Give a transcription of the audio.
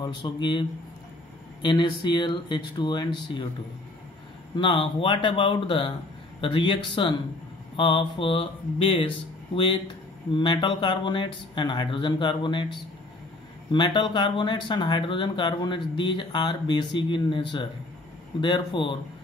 Also give NaCl, H2O and CO2. Now what about the reaction of base with metal carbonates and hydrogen carbonates? Metal carbonates and hydrogen carbonates, these are basic in nature. Therefore,